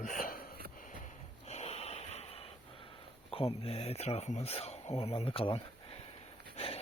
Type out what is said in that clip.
Komple etrafımız ormanlık alan.